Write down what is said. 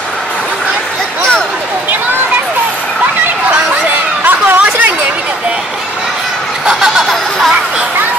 完成。あ、これ面白いんだよ、見てて。